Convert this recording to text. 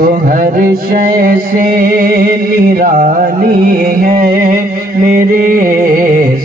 हर शय से निराली है मेरे।